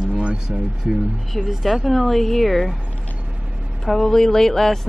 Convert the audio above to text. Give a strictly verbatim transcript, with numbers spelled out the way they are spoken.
On my side too. She was definitely here. Probably late last